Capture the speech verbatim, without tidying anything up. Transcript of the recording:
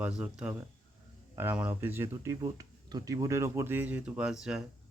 বাস ধরতে হবে। আর আমার অফিস যেহেতু টিপোর্ট, তো টিপোর্টের ওপর দিয়ে যেহেতু বাস যায়।